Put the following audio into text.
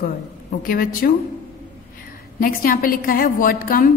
Girl. Okay बच्चों, next यहाँ पे लिखा है what come.